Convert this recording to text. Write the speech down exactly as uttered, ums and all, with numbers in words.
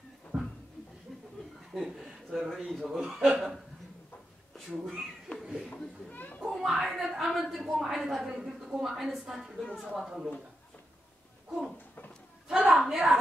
سرئي سبب شو ከምኡ ዓይነት ኣመንትን ከምኡ ዓይነት ኣገልገልቲ ከምኡ ዓይነት stature ዘለዉ ሰባት ኣለዉ። ከምኡ ሰላም ነይራ።